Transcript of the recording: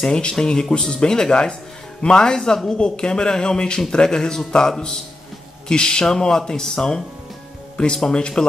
Tem recursos bem legais, mas a Google Camera realmente entrega resultados que chamam a atenção, principalmente pela